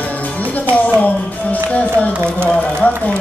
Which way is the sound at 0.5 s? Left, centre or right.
Left.